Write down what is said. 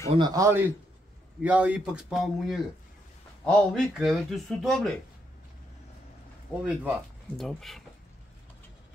Ona, ali ja ipak spavam u njega. A ovi kreveti su dobre. Ove dva. Dobro.